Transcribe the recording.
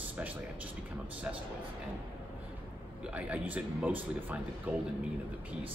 Especially, I've just become obsessed with, and I use it mostly to find the golden mean of the piece.